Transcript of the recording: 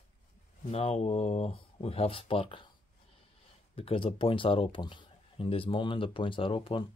Now we have spark because the points are open. In this moment the points are open.